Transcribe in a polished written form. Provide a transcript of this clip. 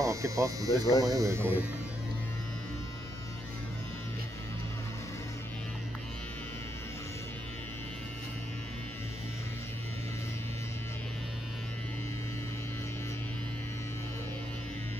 Okay, passt. Und das kann man eh wieder.